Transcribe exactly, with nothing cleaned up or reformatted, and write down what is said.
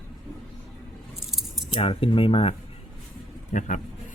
ยาวขึ้นไม่มาก นะครับ